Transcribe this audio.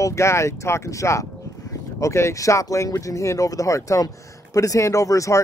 Old guy talking shop. Okay, shop language and hand over the heart. Tell him, put his hand over his heart.